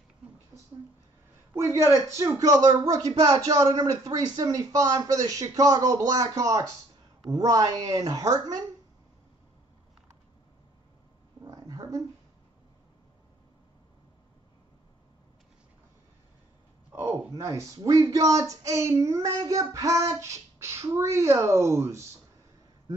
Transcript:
We've got a two-color rookie patch auto number 375 for the Chicago Blackhawks, Ryan Hartman. Ryan Hartman. Oh, nice. We've got a Mega Patch Trios.